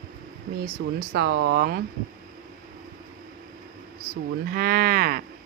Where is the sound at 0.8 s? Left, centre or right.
Right.